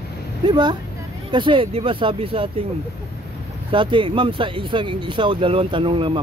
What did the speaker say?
Di ba? Kasi, di ba sabi sa ating, ma'am, sa isa o dalawang tanong lang, ma'am.